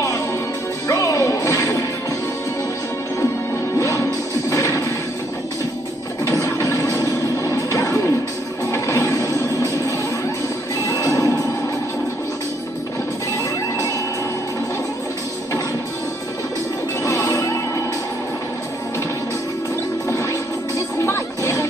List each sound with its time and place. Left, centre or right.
0.8 s music: left
3.7 s music: left
6.2 s music: left
10.9 s music: left
17.0 s music: left
21.0 s music: left